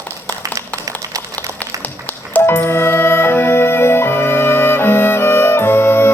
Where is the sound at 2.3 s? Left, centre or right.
Left.